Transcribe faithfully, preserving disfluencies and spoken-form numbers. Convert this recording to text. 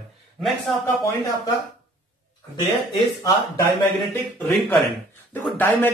Next आपका point आपका there is a diamagnetic ring current. देखो डायमैग्नेटिक।